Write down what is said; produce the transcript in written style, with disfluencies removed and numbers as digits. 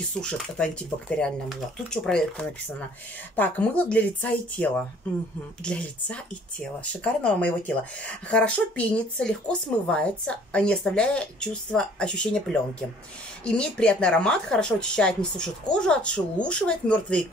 Сушит. Это антибактериальное мыло. Тут что про это написано? Так, мыло для лица и тела. Угу. Для лица и тела. Шикарного моего тела. Хорошо пенится, легко смывается, а не оставляя чувства ощущения пленки. Имеет приятный аромат, хорошо очищает, не сушит кожу, отшелушивает мертвые